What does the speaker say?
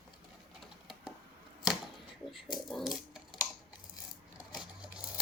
Şunu şuradan.